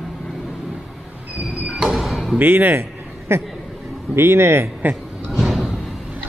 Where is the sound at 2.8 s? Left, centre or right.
Right.